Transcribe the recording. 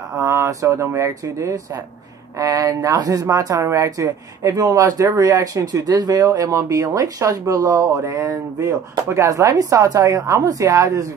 So don't react to this. And now this is my time to react to it. If you want to watch their reaction to this video, it won't be a link search below or the end video. But guys, let me start talking. I'm gonna see how this